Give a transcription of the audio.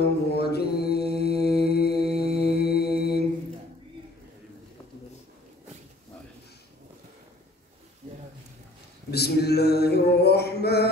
الرجيم. بسم الله الرحمن.